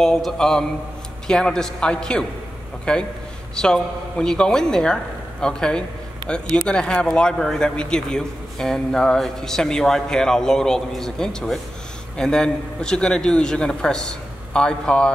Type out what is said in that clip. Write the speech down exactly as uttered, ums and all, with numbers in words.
Um, PianoDisc I Q, okay? So when you go in there, okay, uh, you're gonna have a library that we give you, and uh, if you send me your iPad, I'll load all the music into it. And then what you're gonna do is you're gonna press iPod.